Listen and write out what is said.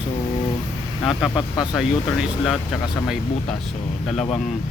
So natapat pa sa U-turn slot tsaka sa may butas. So dalawang